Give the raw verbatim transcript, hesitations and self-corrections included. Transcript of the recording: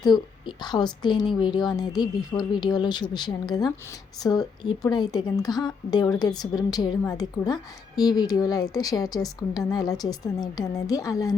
House cleaning video అనేది before వీడియోలో చూపించాను కదా. సో ఇప్పుడైతే కనుక దేవుడి గది శుభ్రం చేయడం అది కూడా ఈ వీడియోలో అయితే షేర్ చేసుకుంటాను, ఎలా చేస్తాను ఏంటి అనేది. అలానే.